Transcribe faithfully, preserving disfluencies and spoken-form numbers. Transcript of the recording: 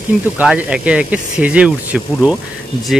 কিন্তু কাজ একে একে সেজে উঠছে পুরো যে।